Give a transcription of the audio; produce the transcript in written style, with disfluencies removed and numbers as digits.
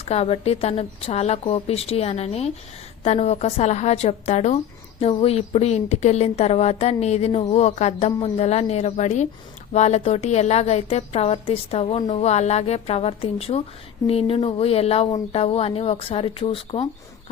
కాబట్టి తను చాలా కోపిష్టి అనని తను ఒక సలహా చెప్తాడు. నువ్వు ఇప్పుడు ఇంటికి వెళ్ళిన తర్వాత నీది నువ్వు ఒక అద్దం ముందల నిలబడి వాళ్ళతోటి ఎలాగైతే ప్రవర్తిస్తావో నువ్వు అలాగే ప్రవర్తించు. నిన్ను నువ్వు ఎలా ఉంటావు అని ఒకసారి చూసుకో.